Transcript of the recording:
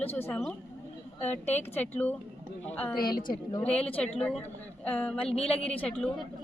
చూసాము. టేక్ చెట్లు, రేలు చెట్లు, మళ్ళీ నీలగిరి చెట్లు.